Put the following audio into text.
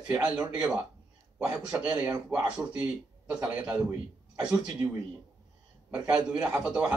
Fiican loo dhigaba waxay ku shaqeynayaan waa cashuurtii dadka laga qaado weeye, cashuurtiinii weeye. Markaa dadweynaha xaafadda waxaa.